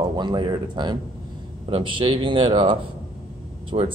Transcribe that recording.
One layer at a time. But I'm shaving that off towards